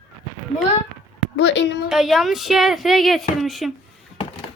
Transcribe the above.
Bu animal Ya yanlış yere getirmişim.